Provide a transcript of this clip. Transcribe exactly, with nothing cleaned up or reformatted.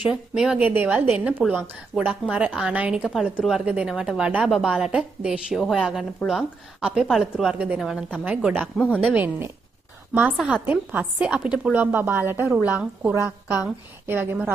මේ වගේ දේවල් දෙන්න පුළුවන්. ගොඩක්ම අර ආනයනික පළතුරු වර්ග දෙනවට වඩා බබාලට දේශීයව හොයාගන්න පුළුවන් අපේ පළතුරු වර්ග දෙනවා නම් තමයි ගොඩක්ම හොඳ වෙන්නේ. මාස හතෙන් පස්සේ අපිට පුළුවන් බබාලට රුලන්, කුරක්කන්, ඒ වගේම.